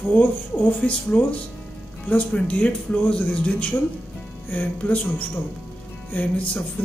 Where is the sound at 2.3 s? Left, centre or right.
Left.